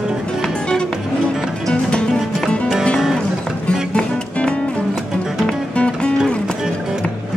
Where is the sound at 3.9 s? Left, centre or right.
Left.